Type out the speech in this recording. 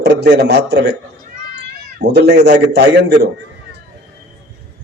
ಪ್ರಜ್ಞೆಯನ್ನು ಮಾತ್ರವೇ. ಮೊದಲನೆಯದಾಗಿ ತಾಯಂದಿರು.